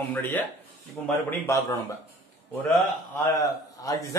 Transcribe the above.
முன்னாடியே. இப்போ மறுபடியும் பார்க்குறோம் நம்ம. ஒரு ஆக்சிஜன்.